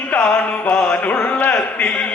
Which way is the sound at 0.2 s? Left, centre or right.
Centre.